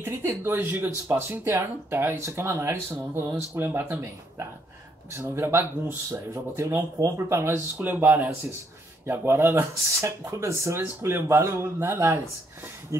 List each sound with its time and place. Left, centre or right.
0.4 s speech: right